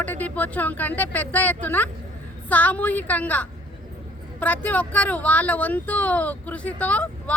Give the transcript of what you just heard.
కోటి దీపోత్సవం కంటే పెద్ద ఎత్తున సామూహికంగా ప్రతి ఒక్కరూ వాళ్ళ వంతు కృషితో.